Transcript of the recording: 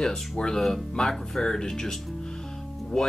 This, where the microfarad is just way